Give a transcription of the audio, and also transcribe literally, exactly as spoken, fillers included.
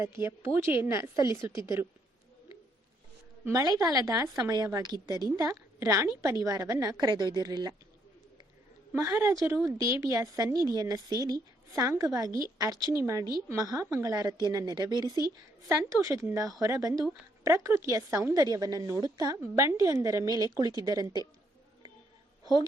ಪೂಜೆಯನ್ನ ಸಲ್ಲಿಸುತ್ತಿದ್ದರು. ಮಳೆಗಾಲದ ಸಮಯವಾಗಿದ್ದರಿಂದ ರಾಣಿ ಪರಿವಾರವನ್ನ ಕರೆದೊಯ್ದಿರಲಿಲ್ಲ. ಮಹಾರಾಜರು ದೇವಿಯ ಸನ್ನಿಧಿಯನ್ನ ಸೇರಿ ಸಾಂಗವಾಗಿ ಅರ್ಚನೆ ಮಾಡಿ ಮಹಾಮಂಗಳಾರತಿಯನ್ನು ನೆರವೇರಿಸಿ ಸಂತೋಷದಿಂದ ಹೊರಬಂದು ಪ್ರಕೃತಿಯ ಸೌಂದರ್ಯವನ್ನು ನೋಡುತ್ತಾ ಬಂಡೆಯೊಂದರ ಮೇಲೆ ಕುಳಿತಿದ್ದರಂತೆ. ಹೋಗಿ.